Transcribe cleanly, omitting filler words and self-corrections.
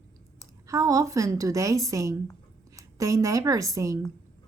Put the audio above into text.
How often do they sing? They never sing.